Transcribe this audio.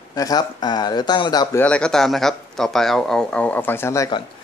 นะครับหรือตั้งระดับหรืออะไรก็ตามนะครับ ต่อไปเอาฟังก์ชันแรกก่อน